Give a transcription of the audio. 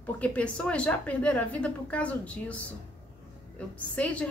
Porque pessoas já perderam a vida por causa disso. Eu sei de